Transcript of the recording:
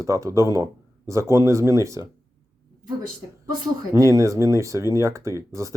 Давно. Закон не змінився. Вибачте, послухайте. Ні, не змінився, він як ти.